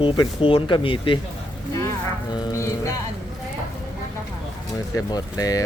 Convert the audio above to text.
เป็นคูนก็มีติ มีครับ เออ มีแต่อัน มันจะหมดแล้ว